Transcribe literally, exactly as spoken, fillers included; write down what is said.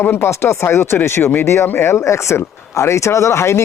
পাবেন পাঁচটা, সাইজ হচ্ছে ratio medium, এল, এক্সেল। আর এছাড়া যারা হাইনিক।